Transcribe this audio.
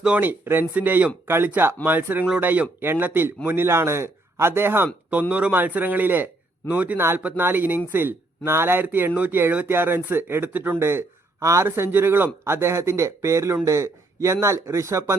ധോണി റൺസിന്റെയും കളിച്ച മത്സരങ്ങളുടെയും എണ്ണത്തിൽ മുന്നിലാണ്. അദ്ദേഹം 90 മത്സരങ്ങളിലെ 144 ഇന്നിംഗ്സിൽ 4876 റൺസ് എടുത്തിട്ടുണ്ട്. 6 സെഞ്ചുറികളും അദ്ദേഹത്തിന്റെ പേരിലുണ്ട്. എന്നാൽ ഋഷഭ് പന്ത്.